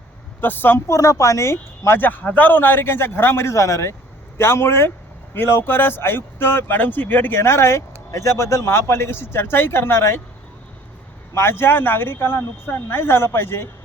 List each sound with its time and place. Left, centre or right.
0.4 s speech: left
0.9 s speech: left
11.3 s speech: left